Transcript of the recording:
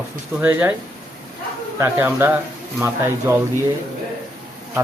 অসুস্থ হয়ে যায়। তাকে আমরা মাথায় জল দিয়ে।